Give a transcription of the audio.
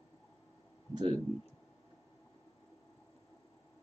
The.